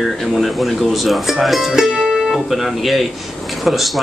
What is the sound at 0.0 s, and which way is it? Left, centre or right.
Speech, centre.